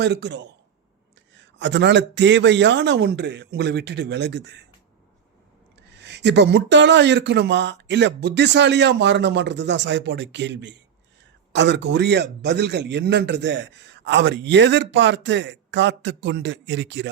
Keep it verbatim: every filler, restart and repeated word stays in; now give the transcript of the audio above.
இருக்கிறோம். அதனால தேவையான ஒன்று உங்களை விட்டுட்டு விலகுது. இப்ப முட்டாளா இருக்கணுமா இல்ல புத்திசாலியா மாறணுமான்றது தான் சாய்பாபாவோட கேள்வி. அதற்கு உரிய பதில்கள் என்னன்றதை அவர் எதிர்பார்த்து காத்து கொண்டு இருக்கிறார்.